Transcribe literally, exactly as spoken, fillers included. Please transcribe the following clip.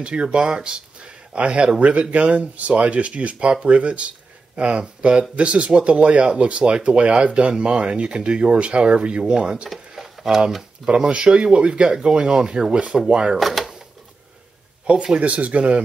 Into your box. I had a rivet gun, so I just used pop rivets. Uh, but this is what the layout looks like, the way I've done mine. You can do yours however you want. Um, but I'm gonna show you what we've got going on here with the wiring. Hopefully this is gonna